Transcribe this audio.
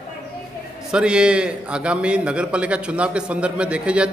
Sir, ये आगामी नगर पालिका चुनाव के संदर्भ में देखे जाए।